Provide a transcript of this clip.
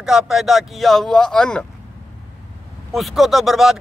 का पैदा किया हुआ अन्न उसको तो बर्बाद।